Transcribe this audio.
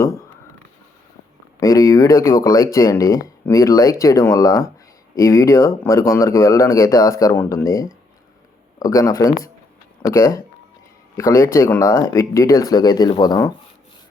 మీరు ఈ వీడియోకి ఒక లైక్ చేయండి. మీరు లైక్ చేయడం వల్ల ఈ వీడియో మరికొందరికి వెళ్ళడానికి అయితే ఆస్కారం ఉంటుంది. ఓకేనా ఫ్రెండ్స్? ఓకే, ఇక లేట్ చేయకుండా వీటి డీటెయిల్స్లోకి అయితే వెళ్ళిపోదాం.